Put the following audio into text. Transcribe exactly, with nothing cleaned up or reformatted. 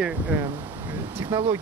Технологии.